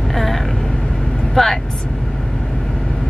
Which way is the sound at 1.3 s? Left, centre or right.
Centre.